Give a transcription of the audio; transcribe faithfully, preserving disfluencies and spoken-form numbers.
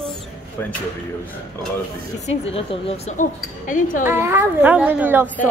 Plenty of videos, a lot of videos. She sings a lot of love songs. Oh, I didn't tell you. I have a lot How many love songs?